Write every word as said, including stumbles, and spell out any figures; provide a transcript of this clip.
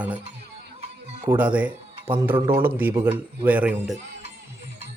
കൂടാതെ പന്ത്രണ്ടോളം ദ്വീപുകൾ വേറെയുണ്ട്.